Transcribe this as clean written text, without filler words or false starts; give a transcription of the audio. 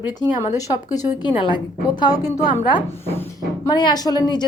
Everything আমাদের সব কিছুই কিনা লাগে। কোথাও কিন্তু আমরা মানে আসলে নিজে।